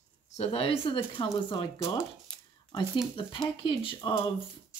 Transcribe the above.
So those are the colours I got. I think the package of